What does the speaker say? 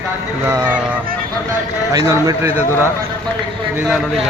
ಒಂದು 500 ಮೀಟ್ರ್ ಇದೆ ದೂರ. ಇಲ್ಲಿಂದ ನೋಡಿ.